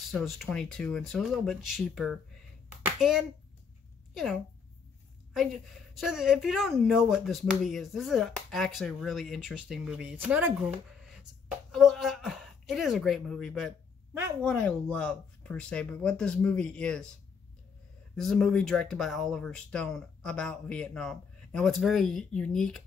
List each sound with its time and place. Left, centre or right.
0.1 s a woman's voice: centre
2.8 s clapping: centre
4.1 s a woman's voice: centre
18.1 s a woman's voice: centre